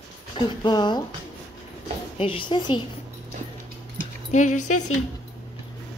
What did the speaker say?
Goofball. There's your sissy. There's your sissy.